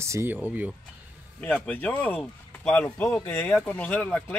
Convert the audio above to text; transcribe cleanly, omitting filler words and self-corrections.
Sí, obvio. Mira, pues yo, para lo poco que llegué a conocer a la Cley,